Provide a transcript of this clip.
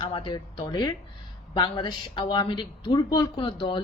আমাদের দলের বাংলাদেশ আওয়ামী লীগ দুর্বল কোনো দল।